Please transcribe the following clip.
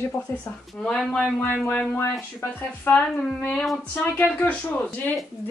J'ai porté ça. Ouais, je suis pas très fan, mais on tient quelque chose. J'ai